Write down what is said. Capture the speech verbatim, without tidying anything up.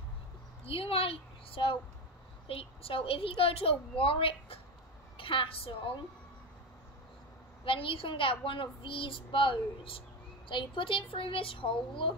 You might, so, so if you go to Warwick Castle, then you can get one of these bows. So you put it through this hole.